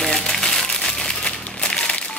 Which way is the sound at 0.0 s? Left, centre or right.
Centre.